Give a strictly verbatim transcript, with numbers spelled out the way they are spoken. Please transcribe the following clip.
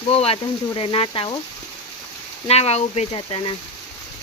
બહુ આ ધંધુડે નાતા હો, નાવા ઊભે જતા ના.